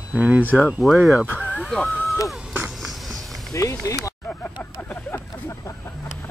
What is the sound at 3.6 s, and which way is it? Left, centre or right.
Speech, left.